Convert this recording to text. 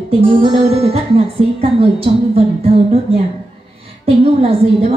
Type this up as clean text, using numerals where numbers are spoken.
Tình yêu nơi đã được các nhạc sĩ ca ngợi trong những vần thơ nốt nhạc. Tình yêu là gì đã?